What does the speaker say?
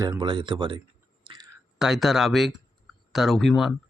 বলা যেতে পারে। তাই তার আবেগ, তার অভিমান।